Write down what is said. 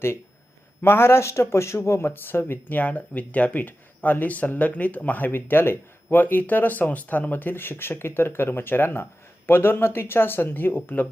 महाराष्ट्र पशु व मत्स्य विज्ञान विद्यापीठ आणि संलग्नित महाविद्यालय व इतर संस्थांमधील शिक्षकेतर कर्मचाऱ्यांना पदोन्नतीच्या संधी उपलब्ध.